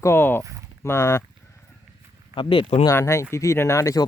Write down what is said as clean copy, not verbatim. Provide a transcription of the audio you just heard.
ก็มา อัปเดตผลงานให้พี่ๆนะได้ชม